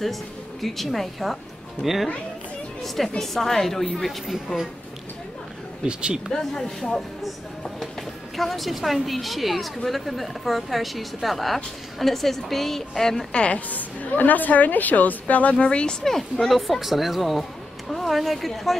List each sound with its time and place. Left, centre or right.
0.0 s a woman's voice: centre
3.2 s a woman's voice: centre
5.9 s speech: right
6.3 s a woman's voice: centre
8.4 s speech: centre
13.3 s speech: left
13.7 s a woman's voice: left
15.5 s speech: left
16.0 s speech: centre